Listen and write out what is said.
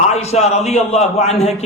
ആയിഷ റളിയല്ലാഹു അൻഹയ്ക്ക്.